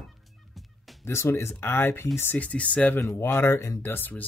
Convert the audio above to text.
This one is IP67 water and dust resistant.